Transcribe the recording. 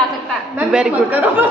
Very good.